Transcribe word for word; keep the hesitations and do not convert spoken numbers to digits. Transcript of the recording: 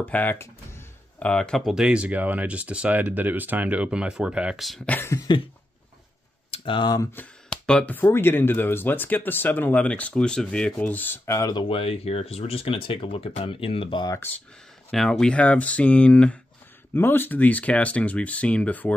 Pack uh, a couple days ago, and I just decided that it was time to open my four packs. um, but before we get into those, let's get the seven eleven exclusive vehicles out of the way here, because we're just gonna take a look at them in the box. Now, we have seen most of these castings we've seen before.